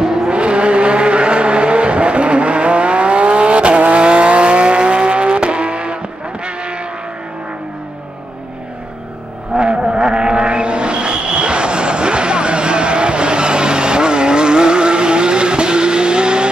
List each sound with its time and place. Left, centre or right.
0.0 s vehicle: centre
0.3 s vehicle: right
9.5 s vehicle: right